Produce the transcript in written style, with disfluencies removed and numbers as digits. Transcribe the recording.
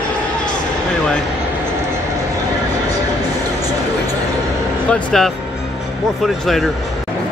Anyway, fun stuff. More footage later.